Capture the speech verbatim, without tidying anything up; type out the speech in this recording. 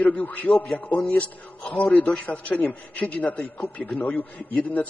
Robił Hiob, jak on jest chory doświadczeniem. Siedzi na tej kupie gnoju. Jedyne,